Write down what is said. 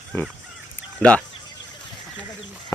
Udah.